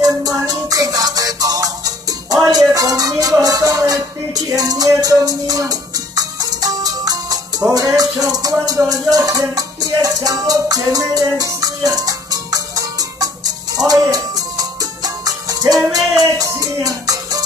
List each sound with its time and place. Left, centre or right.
0.0 s music: right
2.4 s a sound: right
7.7 s music: right